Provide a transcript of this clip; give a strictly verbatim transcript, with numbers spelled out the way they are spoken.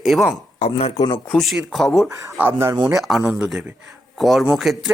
এবং আপনার কোনো খুশির খবর আপনার মনে আনন্দ দেবে। কর্মক্ষেত্রে।